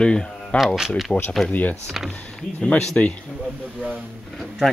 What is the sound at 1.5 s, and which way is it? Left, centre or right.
Speech, left.